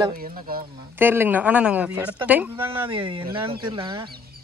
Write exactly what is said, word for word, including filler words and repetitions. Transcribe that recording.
என்ன காரணம் தெரியலங்கண்ணா. ஆனால் நாங்கள் ஃபஸ்ட் டைம் தாங்கண்ணா, அது என்னன்னு தெரியல.